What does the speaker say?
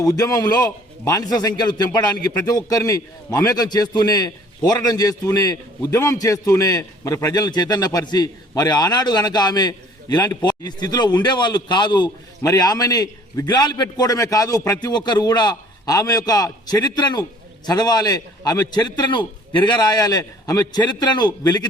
ఉద్యమంలో బానిస సంఖ్యలు తెంపడానికి ప్రతి ఒక్కరిని మమేకం చేస్తూనే, పోరాటం చేస్తూనే, ఉద్యమం చేస్తూనే మరి ప్రజలను చైతన్యపరిచి మరి ఆనాడు గనక ఆమె ఇలాంటి ఈ స్థితిలో ఉండేవాళ్ళు కాదు. మరి ఆమెని విగ్రహాలు పెట్టుకోవడమే కాదు, ప్రతి ఒక్కరు కూడా ఆమె యొక్క చరిత్రను చదవాలి, ఆమె చరిత్రను తిరగరాయాలి, ఆమె చరిత్రను వెలికి.